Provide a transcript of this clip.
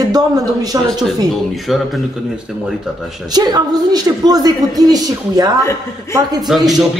E doamnă, domnișoară, ce-o fi? Domnișoară pentru că nu este măritată, așa. Ce? Am văzut niște poze cu tine și cu ea, parcă ți și...